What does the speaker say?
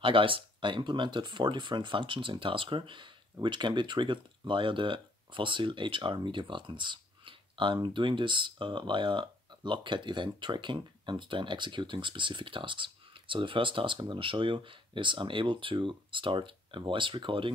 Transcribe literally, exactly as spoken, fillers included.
Hi guys, I implemented four different functions in Tasker, which can be triggered via the Fossil H R media buttons. I'm doing this uh, via Logcat event tracking and then executing specific tasks. So the first task I'm gonna show you is I'm able to start a voice recording.